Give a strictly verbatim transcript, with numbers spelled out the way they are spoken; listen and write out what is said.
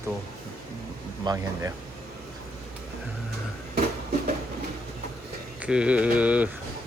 또 망했네요. 그.